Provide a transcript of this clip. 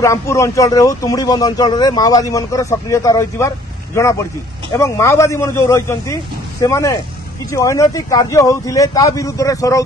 ରାମପୁର ଅଞ୍ଚଳରେ ହଉ, ତୁମୁଡ଼ିବନ୍ଧ ଅଞ୍ଚଳରେ ମାଓବାଦୀମାନଙ୍କର ସକ୍ରିୟତା ରହିଥିବାର ଜଣାପଡ଼ିଛି। ଏବଂ ମାଓବାଦୀମାନେ ଯେଉଁ ରହିଛନ୍ତି, ସେମାନେ କିଛି ଅନୈତିକ କାର୍ଯ୍ୟ ହେଉଥିଲେ ତା ବିରୁଦ୍ଧରେ ସ୍ୱର।